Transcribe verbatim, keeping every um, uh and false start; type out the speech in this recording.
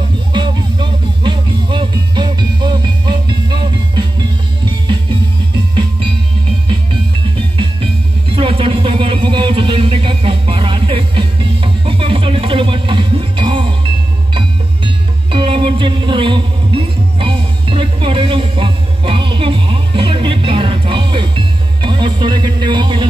Lamun cendro rek pare numpak panggung lagi karcape. Ostore gendewa.